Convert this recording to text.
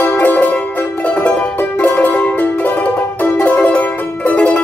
(no speech)